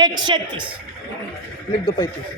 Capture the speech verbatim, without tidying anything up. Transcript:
एकशे तीस. लिख दो पैंतीस.